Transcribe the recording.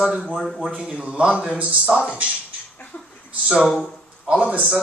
Started working in London's stock exchange. So all of a sudden,